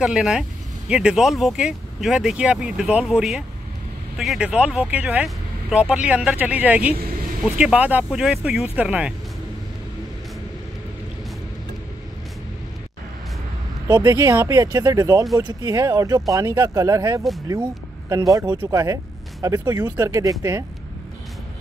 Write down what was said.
कर लेना है। ये डिज़ोल्व होके जो है, देखिए आप, ये डिज़ोल्व हो रही है, तो ये डिज़ोल्व होके जो है प्रॉपरली अंदर चली जाएगी। उसके बाद आपको जो है इसको यूज़ करना है। तो अब देखिए यहाँ पे अच्छे से डिज़ोल्व हो चुकी है और जो पानी का कलर है वो ब्लू कन्वर्ट हो चुका है। अब इसको यूज़ करके देखते हैं।